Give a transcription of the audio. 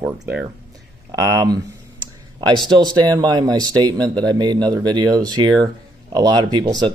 Work there. I still stand by my statement that I made in other videos here. A lot of people sit